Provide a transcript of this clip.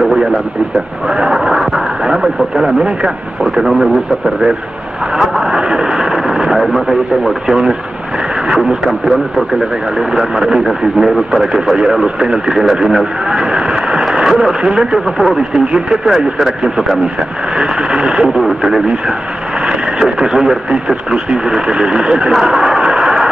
Voy a la América. Caramba, ¿y por qué a la América? Porque no me gusta perder. Además, ahí tengo acciones. Fuimos campeones porque le regalé un gran martilla a Cisneros para que fallara los penaltis en la final. Bueno, sin lentes no puedo distinguir. ¿Qué trae usted aquí en su camisa? Este es un escudo de Televisa. Es que soy artista exclusivo de Televisa.